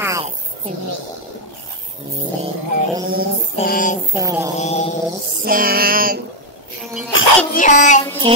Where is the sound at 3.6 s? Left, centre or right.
Left.